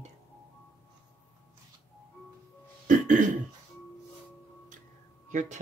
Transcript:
You're